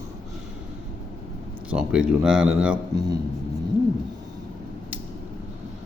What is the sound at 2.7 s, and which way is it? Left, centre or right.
Speech, centre.